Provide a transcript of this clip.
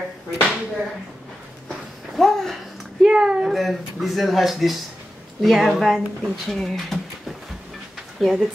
Right there. Yeah. And then Liezl has this Yeah, table. Vanity chair. Yeah, that's